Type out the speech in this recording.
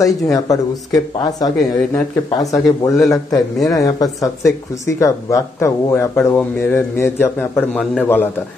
जो यहाँ पर उसके पास आके, नाइट के पास आके बोलने लगता है, मेरा यहाँ पर सबसे खुशी का वक्त था वो यहाँ पर वो मैं जब यहाँ पर मरने वाला था।